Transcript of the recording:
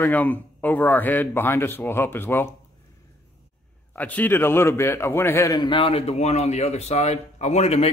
Having them over our head behind us will help as well. I cheated a little bit. I went ahead and mounted the one on the other side. I wanted to make